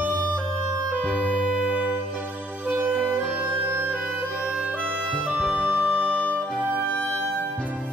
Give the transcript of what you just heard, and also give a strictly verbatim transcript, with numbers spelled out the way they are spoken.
(no speech)